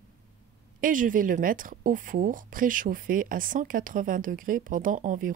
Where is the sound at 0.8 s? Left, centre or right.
Right.